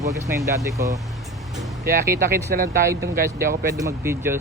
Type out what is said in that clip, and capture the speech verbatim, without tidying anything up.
Bukas na yung daddy ko. Kaya kita-kits na lang tayo dun, guys. Di ako pwede mag-video.